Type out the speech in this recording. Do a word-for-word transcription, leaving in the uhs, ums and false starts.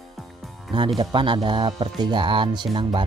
Nah, di depan ada pertigaan Sindang Baru.